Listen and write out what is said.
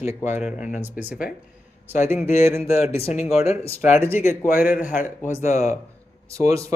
Acquirer and unspecified. So I think they are in the descending order. Strategic acquirer was the source.